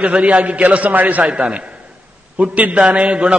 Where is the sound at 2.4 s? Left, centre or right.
Right.